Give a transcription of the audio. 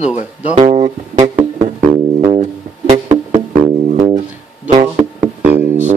Dove? Do. Do.